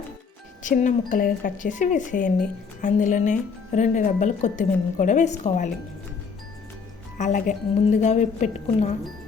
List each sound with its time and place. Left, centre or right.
0.6 s speech: left
7.2 s speech: left